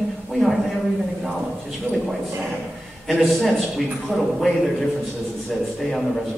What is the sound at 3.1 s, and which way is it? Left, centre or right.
A man's voice, centre.